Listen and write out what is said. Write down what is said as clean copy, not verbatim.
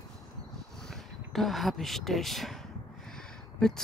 Da hab ich dich. Mit